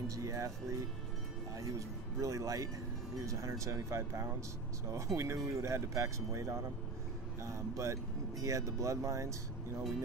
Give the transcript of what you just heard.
Athlete. He was really light. He was 175 pounds, so we knew we would have had to pack some weight on him. But he had the bloodlines. You know, we knew.